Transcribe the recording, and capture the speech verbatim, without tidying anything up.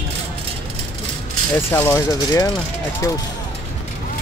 Essa é a loja da Adriana. Aqui é o